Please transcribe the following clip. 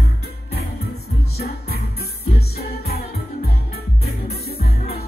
You should've got up and ready.